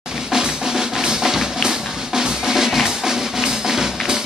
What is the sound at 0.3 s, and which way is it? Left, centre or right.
Drum, centre.